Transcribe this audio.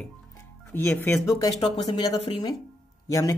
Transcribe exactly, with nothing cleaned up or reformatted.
ये फेसबुक का स्टॉक मुझे मिला था फ्री में, ये हमने।